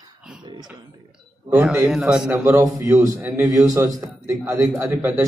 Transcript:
Don't aim for number of views. ఎన్ని views వస్తుంది అది పెద్ద.